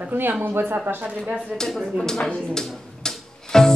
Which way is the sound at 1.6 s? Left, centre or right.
Left.